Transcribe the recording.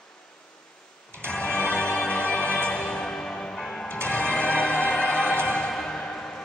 (no speech)